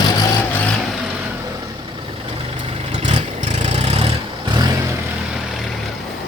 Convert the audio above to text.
(no speech)